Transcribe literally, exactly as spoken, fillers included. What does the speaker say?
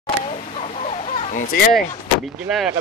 Mm, sige, video na.